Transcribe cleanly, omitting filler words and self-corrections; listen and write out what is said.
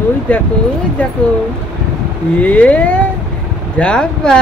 ওই দেখো, ওই দেখো, এ যাবা।